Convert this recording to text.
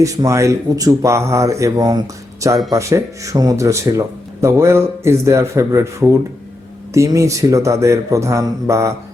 Mile উঁচু পাহাড় এবং চারপাশে সমুদ্র ছিল। The whale is their favourite food. তিমি ছিল তাদের প্রধান বা